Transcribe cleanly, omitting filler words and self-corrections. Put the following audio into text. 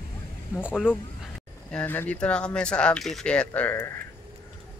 Mukulog. Yan, nandito na kami sa amphitheater.